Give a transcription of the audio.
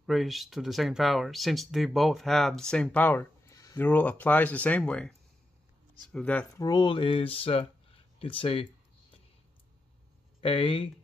raised to the second power. Since they both have the same power, the rule applies the same way. So that rule is, let's say, a